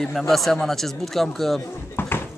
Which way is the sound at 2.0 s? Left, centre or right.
Left.